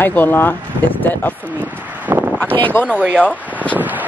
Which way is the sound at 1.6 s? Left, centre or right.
Right.